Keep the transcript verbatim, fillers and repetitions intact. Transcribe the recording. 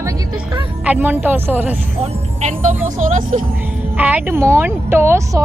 एडमोंटोसोरस। एंटोमोसोरस। एडमोंटोसोरस।